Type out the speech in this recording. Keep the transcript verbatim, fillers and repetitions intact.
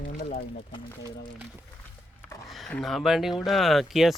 వందలు లాగింది అక్కడ నుంచి హైదరాబాద్ నుంచి. నా బండి కూడా కియా.